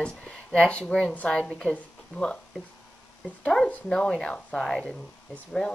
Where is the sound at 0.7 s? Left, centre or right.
Centre.